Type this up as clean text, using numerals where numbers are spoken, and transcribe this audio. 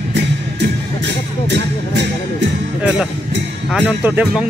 ए ल, आनन्त देव लङ।